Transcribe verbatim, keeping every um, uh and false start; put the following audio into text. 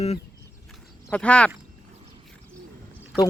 พระธาตุ ตรง